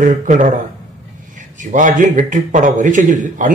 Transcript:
இருக்கின்றன. சிவாஜியின் வெற்றிப்பட வரிசையில்.